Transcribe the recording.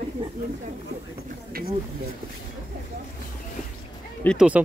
I tu są.